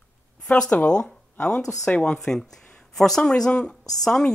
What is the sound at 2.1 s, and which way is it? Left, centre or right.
Speech, centre.